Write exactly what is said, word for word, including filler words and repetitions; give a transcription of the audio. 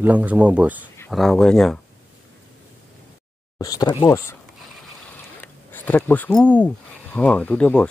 Hilang semua bos rawainya. Strike bos. Strike bosku. Oh, itu dia bos.